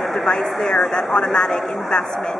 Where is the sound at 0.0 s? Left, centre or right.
Centre.